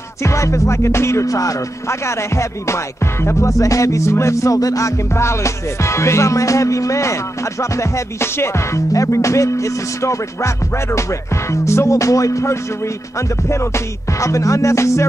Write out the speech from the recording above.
See, life is like a teeter-totter. I got a heavy mic, and plus a heavy spliff so that I can balance it. 'Cause I'm a heavy man, I drop the heavy shit. Every bit is historic rap rhetoric. So avoid perjury under penalty of an unnecessary.